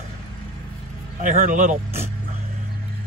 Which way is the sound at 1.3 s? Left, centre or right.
Right.